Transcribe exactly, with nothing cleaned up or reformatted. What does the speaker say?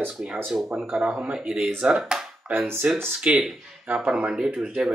इसको यहाँ से ओपन करा हूँ मैं, eraser, pencil, scale. यहाँ पर मंडे, ट्यूसडे।